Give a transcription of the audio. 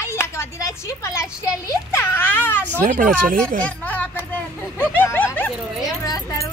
Ay, ya que va a tirar chispa la Chelita. No, siempre la Chelita. No se va a perder. Quiero ver.